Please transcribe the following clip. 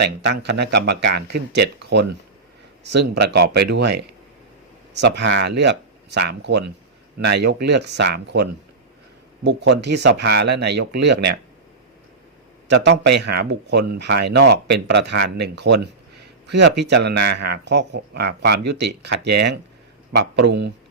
แต่งตั้งคณะกรรมการขึ้น 7 คน ซึ่งประกอบไปด้วย สภาเลือก 3 คน นายกเลือก 3 คน บุคคลที่สภาและนายกเลือกเนี่ย จะต้องไปหาบุคคลภายนอกเป็นประธาน 1 คน เพื่อพิจารณาหาข้อความยุติขัดแย้ง ปรับปรุง